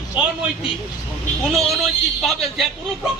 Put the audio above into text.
অনৈতিক, কোনো অনৈতিকভাবে যে কোনো প্রকার।